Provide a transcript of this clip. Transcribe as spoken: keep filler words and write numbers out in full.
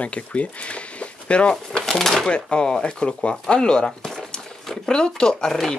Anche qui. Però comunque, oh, eccolo qua. Allora, il prodotto arriva.